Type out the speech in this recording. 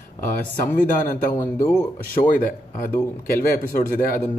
ಸಂವಿಧಾನ ಅಂತ ಒಂದು ಶೋ ಇದೆ, ಅದು ಕೆಲವೇ ಎಪಿಸೋಡ್ಸ್ ಇದೆ, ಅದು.